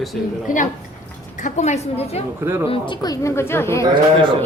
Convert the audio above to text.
있어요. 그대로. 그냥 갖고만 있으면 되죠? 그대로. 찍고 있는 거죠? 예. 그대로.